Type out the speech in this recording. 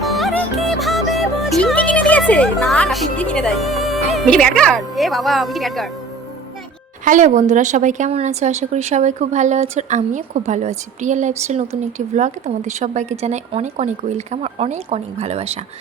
পিঙ্কি কিনে দিয়েছে? না না, পিঙ্কি কিনে দেয়নি। মিটি ব্যাড গার্ল, এ বাবা, মিটি bad girl. Hello বন্ধুরা, সবাই কেমন আছো? আশা করি সবাই খুব ভালো আছো। আমিও খুব ভালো আছি। প্রিয়া লাইফস্টাইল নতুন একটি ভ্লগে তোমাদের সবাইকে জানাই অনেক অনেক welcome আর অনেক অনেক ভালোবাসা।